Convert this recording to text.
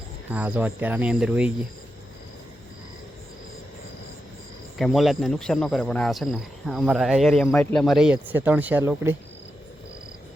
હા, જો અત્યારે આની અંદર વહી ગઈ. કે મોલાતને નુકસાન ન કરે, પણ આ છે ને અમારા એરિયામાં એટલે અમારે રહીએ જ છે ત્રણ ચાર લોકડી.